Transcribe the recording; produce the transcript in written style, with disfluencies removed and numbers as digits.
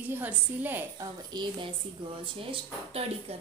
જે હર્ષિલે હવે એ બેસી ગયો છે સ્ટડી કરવા.